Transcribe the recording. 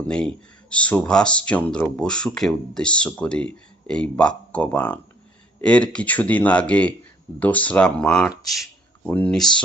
নেই, সুভাষচন্দ্র বসুকে উদ্দেশ্য করে এই বাক্যবাণ। এর কিছুদিন আগে 2রা মার্চ 1900।